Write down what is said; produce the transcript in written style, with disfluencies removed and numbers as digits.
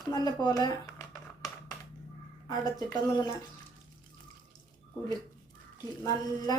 നല്ല പോലെ അടച്ചിട്ടൊന്നിങ്ങനെ കുലുക്കി നല്ല.